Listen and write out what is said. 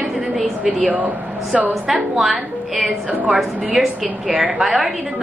To today's video. So step one is of course to do your skincare. I already did